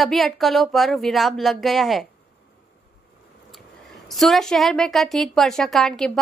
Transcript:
सभी अटकलों पर विराम लग गया है। सूरत शहर में कथित पर्चा कांड के।